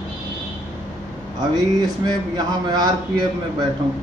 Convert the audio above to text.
अभी इसमें यहाँ मैं RPF में बैठा हूँ।